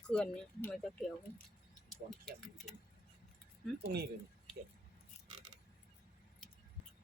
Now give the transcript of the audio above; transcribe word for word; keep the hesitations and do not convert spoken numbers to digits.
เขื่อนเนี่ยห้วยตะเกียว ก่อนเขียนอยู่ตรง ตรงนี้เลยเขียน